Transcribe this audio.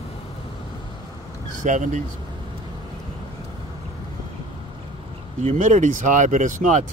70s. The humidity's high, but it's not